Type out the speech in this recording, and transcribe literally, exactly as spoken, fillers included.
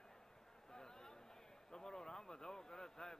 તમારો રામ વધાવો કરે સાહેબ.